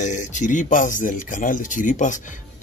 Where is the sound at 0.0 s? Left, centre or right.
Left.